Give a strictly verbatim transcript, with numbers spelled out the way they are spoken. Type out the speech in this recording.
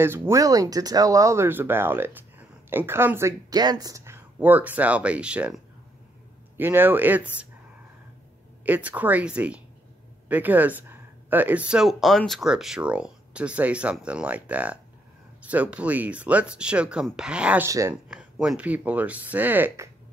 Is willing to tell others about it and comes against work salvation. You know, it's, it's crazy because uh, it's so unscriptural to say something like that. So please, let's show compassion when people are sick.